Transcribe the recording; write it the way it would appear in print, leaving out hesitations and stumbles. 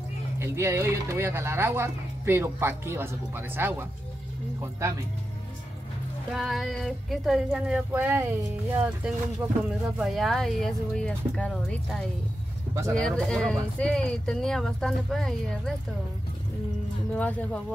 El día de hoy yo te voy a jalar agua, pero ¿para qué vas a ocupar esa agua? Contame. ¿Qué estoy diciendo yo pues? Y yo tengo un poco mi ropa allá y eso voy a sacar ahorita. ¿Vas a sacar un poco de ropa? Sí, tenía bastante pues y el resto me va a hacer favor.